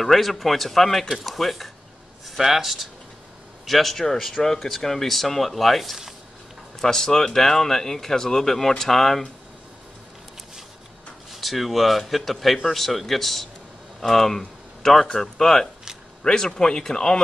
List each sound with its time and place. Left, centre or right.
0.0 s speech: centre
6.8 s speech: centre
11.3 s speech: centre